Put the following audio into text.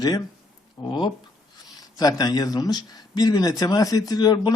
Hop, zaten yazılmış. Birbirine temas ettiriyor. Buna